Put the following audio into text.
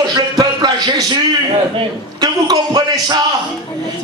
Le peuple à Jésus. Que vous comprenez ça?